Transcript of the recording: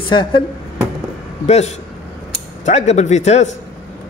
سهل باش تعقب ال vitesse.